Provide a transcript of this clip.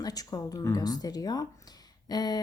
Açık olduğunu gösteriyor.